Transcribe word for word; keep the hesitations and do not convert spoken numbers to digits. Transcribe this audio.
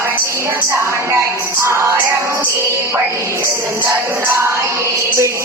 தாண்டாய் ஆரமுதே பள்ளி எழுந்தருளாயே.